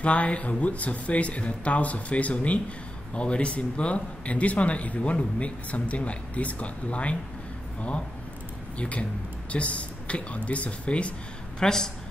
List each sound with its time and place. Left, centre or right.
0.0 s a man's voice: left
8.7 s a man's voice: left
11.6 s speech: centre